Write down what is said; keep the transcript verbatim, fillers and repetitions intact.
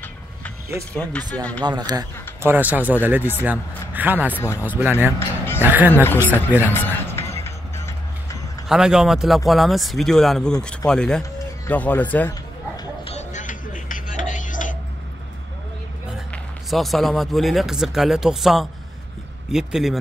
Eston deysizlarmi, mana bunaqa qora shahzodalar deysizlarmi, hammasi bor. Hozir bularni ham yaqindan ko'rsatib beramiz mana. Hammaga omad tilab qolamiz. Videolarni bugun kutib qolinglar. Xudo xolasa. Mana sog' salomat bo'linglar. Qiziqqanlar to'qson yettilik.